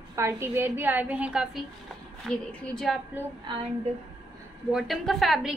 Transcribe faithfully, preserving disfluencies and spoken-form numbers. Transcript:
Party wear भी आए हुए हैं काफ़ी, ये देख लीजिए आप लोग। एंड बॉटम का फैब्रिक।